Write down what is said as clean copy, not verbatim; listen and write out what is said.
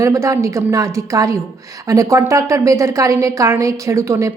નર્મદા નિગમના અધિકારીઓ અને કોન્ટ્રાક્ટર બેદરકારીને કારણે ખેડૂતોને.